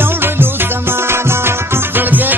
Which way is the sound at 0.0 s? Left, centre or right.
Right.